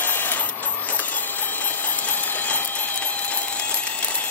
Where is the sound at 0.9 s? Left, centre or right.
Left.